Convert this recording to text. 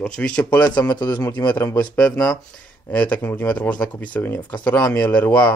Oczywiście polecam metodę z multimetrem, bo jest pewna. Taki multimetr można kupić sobie, nie wiem, w Castoramie, Leroy,